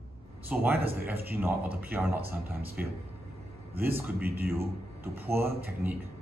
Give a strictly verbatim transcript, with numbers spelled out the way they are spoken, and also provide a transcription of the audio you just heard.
So why does the F G knot or the P R knot sometimes fail? This could be due to poor technique.